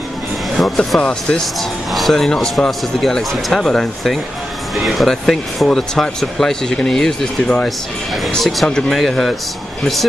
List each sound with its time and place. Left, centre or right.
0.6 s speech: centre